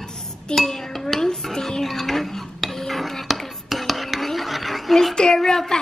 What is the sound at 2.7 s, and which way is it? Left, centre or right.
Dishes, centre.